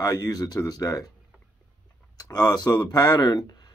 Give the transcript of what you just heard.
I use it to this day. So the pattern